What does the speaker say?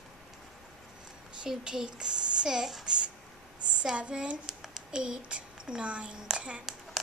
So you take 6, 7, 8, 9, 10.